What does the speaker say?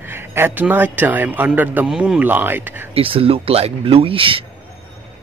At night time under the moonlight, it's look like bluish.